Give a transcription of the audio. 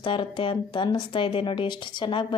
ಇರುತ್ತೆ ಅಂತ ಅನ್ನಿಸ್ತಾ ಇದೆ ನೋಡಿ, ಎಷ್ಟು ಚೆನ್ನಾಗಿ.